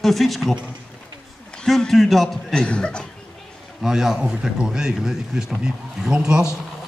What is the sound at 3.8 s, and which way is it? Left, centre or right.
Speech, centre.